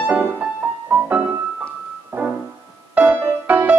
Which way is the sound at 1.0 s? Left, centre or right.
Right.